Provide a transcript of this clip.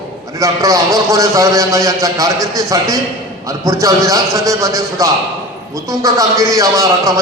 आणि डॉक्टर अमोल कोल्हे साहेब यांना यांच्या कारकिर्दीसाठी आणि पुढच्या विधानसभेमध्ये सुद्धा उत्तुंग कामगिरी या महाराष्ट्रामध्ये.